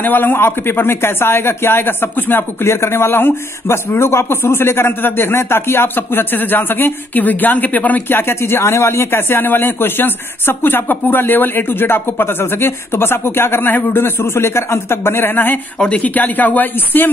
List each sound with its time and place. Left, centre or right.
0.0 s speech: left
2.7 s speech: left
8.2 s speech: left
15.8 s speech: left